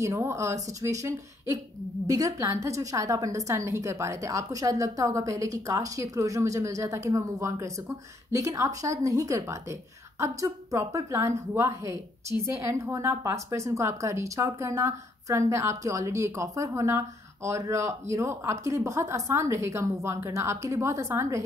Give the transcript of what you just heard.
Situation एक बिगर plan था जो शायद आप अंडरस्टैंड नहीं कर पा रहे थे। आपको शायद लगता होगा पहले कि काश ये क्लोजर मुझे मिल जाए ताकि मैं मूव ऑन कर सकूं, लेकिन आप शायद नहीं कर पाते। अब जो प्रॉपर प्लान हुआ है, चीज़ें एंड होना, पास्ट पर्सन को आपका रीच आउट करना, फ्रंट में आपके ऑलरेडी एक ऑफर होना, और आपके लिए बहुत आसान रहेगा मूव ऑन करना, आपके लिए बहुत आसान रहेगा।